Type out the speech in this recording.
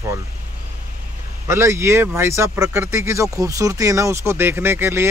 Fall. मतलब ये भाई साहब प्रकृति की जो खूबसूरती है ना, उसको देखने के लिए।